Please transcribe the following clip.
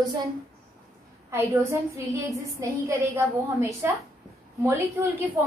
Hydrogen freely exist नहीं करेगा, वो हमेशा मॉलिक्यूल की फॉर्म।